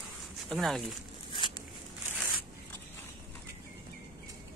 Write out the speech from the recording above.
Kenal lagi.